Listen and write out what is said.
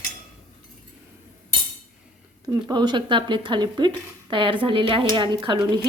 तुम्ही पाहू शकता आपले थालीपीठ तयार झालेले आहे आणि खालूनही.